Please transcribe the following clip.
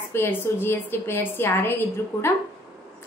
Payers, GST payers ಯಾರೇ ಇದ್ದರೂ ಕೂಡ.